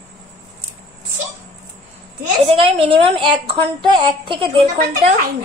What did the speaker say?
এটাকে আমি মিনিমাম 1 ঘন্টা, 1 থেকে 1.5 ঘন্টা।